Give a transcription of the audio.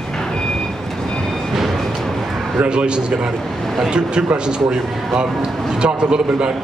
Congratulations, Gennady. I have two questions for you. You talked a little bit about